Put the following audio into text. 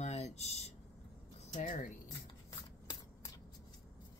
Much clarity.